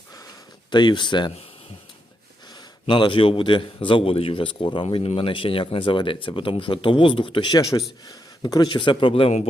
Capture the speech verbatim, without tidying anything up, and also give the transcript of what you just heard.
Та і все. Надо ж його буде заводити вже скоро, а він у мене ще ніяк не заведеться, тому що то воздух, то ще щось. Ну, коротше, все проблема.